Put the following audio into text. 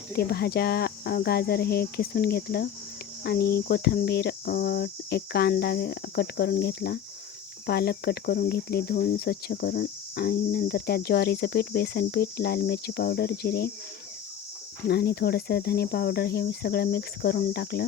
ते भाज्या, गाजर हे किसून घेतलं आणि कोथिंबीर, एक कांदा कट करून घेतला, पालक कट करून घेतली धुवून स्वच्छ करून. आणि नंतर त्यात ज्वारीचं पीठ, बेसन पीठ, लाल मिरची पावडर, जिरे आणि थोडंसं धने पावडर हे सगळं मिक्स करून टाकलं.